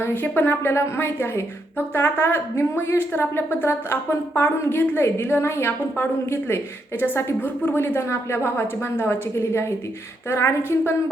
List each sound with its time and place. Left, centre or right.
0.0 s a woman's voice: left